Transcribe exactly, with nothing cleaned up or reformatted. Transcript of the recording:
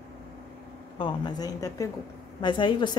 Ó, mas ainda pegou. Mas aí você